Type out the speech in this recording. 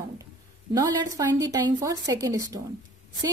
Now let's find the time for second stone. Same.